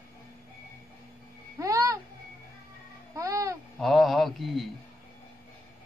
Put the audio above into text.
হ হ কি?